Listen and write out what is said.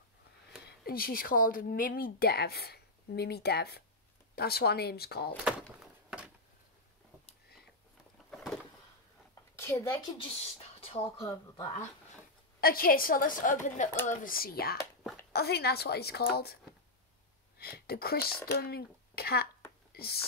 And she's called Mimi Dev. Mimi Dev. That's what her name's called. Okay, they can just talk over there. Okay, so let's open the Overseer. I think that's what it's called. The Custom Cat.